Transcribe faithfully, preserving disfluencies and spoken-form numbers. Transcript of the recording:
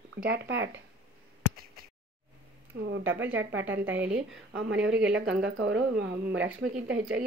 Jat Pat, double Jat Pat ಅಂತ ಹೇಳಿ ಮನೆಯವರಿಗೆಲ್ಲ ಗಂಗಕ್ಕ ಅವರು ಲಕ್ಷ್ಮಿಗಿಂತ ಹೆಚ್ಚಾಗಿ.